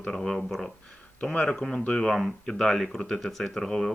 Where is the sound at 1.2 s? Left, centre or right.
Centre.